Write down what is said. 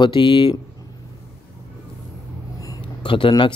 बहुत ही खतरनाक।